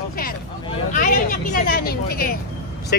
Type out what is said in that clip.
Sir. Ayaw niya kilalanin. Sige.